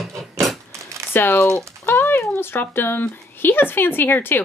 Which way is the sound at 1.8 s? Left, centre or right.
Left.